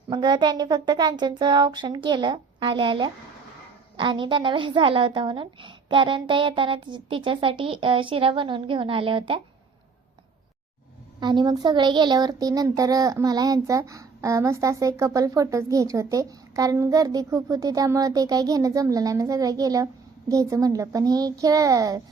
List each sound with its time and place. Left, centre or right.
0.1 s a woman's voice: centre
11.2 s a child's voice: centre